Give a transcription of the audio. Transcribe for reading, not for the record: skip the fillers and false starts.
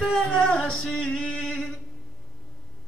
新しい。